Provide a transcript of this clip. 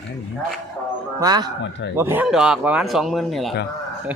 มา หมดเท่าไหร่ บ่แพงดอก ประมาณ 20,000 นี่แหละ ครับ